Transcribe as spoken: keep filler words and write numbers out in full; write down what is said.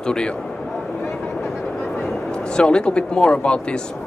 Studio. So a little bit more about this.